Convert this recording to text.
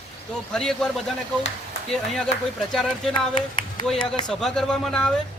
તો ફરી એકવાર બધાને કહું કે અહીં આગળ કોઈ પ્રચાર અર્થે ના આવે, કોઈ આગળ સભા કરવામાં ના આવે.